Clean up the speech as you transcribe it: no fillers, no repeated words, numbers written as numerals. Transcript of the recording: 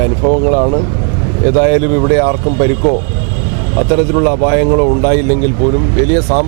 അനുഭവങ്ങളാണ്. ഏതായാലും ഇവിടെ ആർക്കും പരിക്കോ അത്തരത്തിലുള്ള അപായങ്ങളോ ഉണ്ടായില്ലെങ്കിൽ പോലും വലിയ.